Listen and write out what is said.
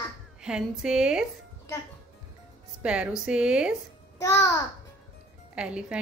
Hen says. Duck. Sparrow says. Duck. Elephant.